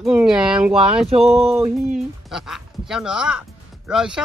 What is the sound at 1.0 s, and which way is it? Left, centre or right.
Speech, right.